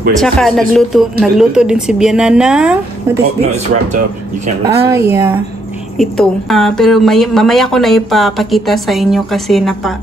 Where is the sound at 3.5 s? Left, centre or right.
Right.